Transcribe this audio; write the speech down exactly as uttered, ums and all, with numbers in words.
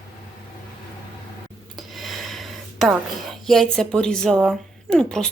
Так, яйця порізала, ну, просто.